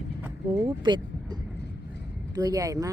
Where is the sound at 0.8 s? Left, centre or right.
Centre.